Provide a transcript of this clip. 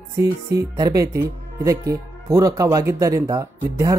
NCC ತರಬೇತಿ ಇದಕ್ಕೆ ಪೂರಕವಾಗಿದ್ದರಿಂದ.